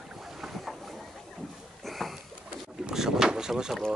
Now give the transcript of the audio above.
シャバシャバシャバシャバ。